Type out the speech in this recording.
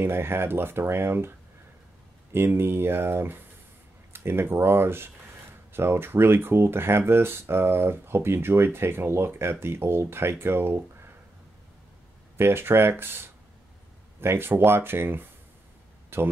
I had left around in the garage. So it's really cool to have this. Hope you enjoyed taking a look at the old Tyco Fastrax. Thanks for watching. Till